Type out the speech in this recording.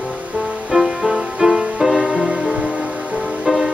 (no speech)